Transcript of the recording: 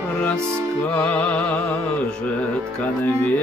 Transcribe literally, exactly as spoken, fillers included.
Расскажет конвент.